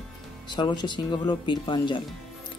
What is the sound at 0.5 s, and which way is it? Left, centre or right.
Speech, centre.